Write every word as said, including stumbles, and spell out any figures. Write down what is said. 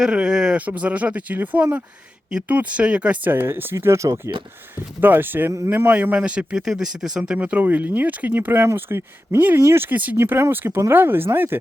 Е, щоб заряджати телефона. І тут ще якась ця є, світлячок є. Далі, немає у мене ще п'ятдесятисантиметрової лінійочки дніпроемовської. Мені лінійочки ці дніпроемовські понравились, знаєте.